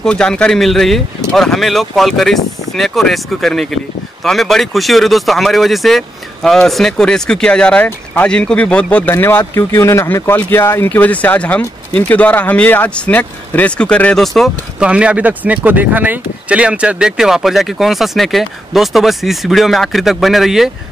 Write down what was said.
को जानकारी मिल रही है और हमें लोग कॉल करें स्नेक को रेस्क्यू करने के लिए। तो हमें बड़ी खुशी हो रही है दोस्तों, हमारी वजह से स्नेक को रेस्क्यू किया जा रहा है। आज इनको भी बहुत बहुत धन्यवाद क्योंकि उन्होंने हमें कॉल किया, इनकी वजह से आज हम इनके द्वारा हम ये आज स्नेक रेस्क्यू कर रहे हैं दोस्तों। तो हमने अभी तक स्नेक को देखा नहीं, चलिए हम देखते हैं वहाँ पर जाके कौन सा स्नेक है। दोस्तों बस इस वीडियो में आखिरी तक बने रहिए।